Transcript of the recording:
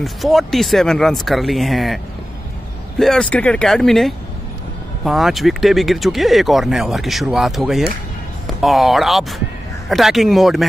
47 runs कर लिए हैं players cricket academy ने। 5 विकेटें भी गिर चुकी है। एक और नए ओवर की शुरुआत हो गई है और अब अटैकिंग मोड में।